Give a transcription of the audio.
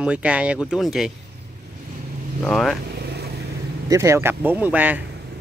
50k nha cô chú anh chị. Đó. Tiếp theo cặp 43.